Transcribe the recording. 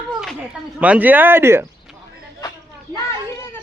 માનજી આડ.